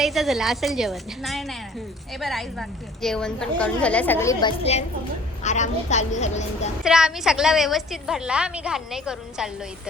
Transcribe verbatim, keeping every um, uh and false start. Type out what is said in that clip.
इथं झालं असेल जेवण. नाही नाही नाही. ए बरं, राईस बाकी आहे. जेवण पण करून झालं, सगळी बसल्या, आराम चालू सगळ्यांचा. तर आम्ही सगळा व्यवस्थित भरला, आम्ही घाण नाही करून चाललो इथं.